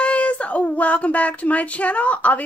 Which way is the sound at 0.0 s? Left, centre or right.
Left.